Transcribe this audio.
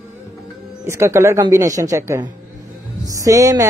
इसका colour combination check करें, same.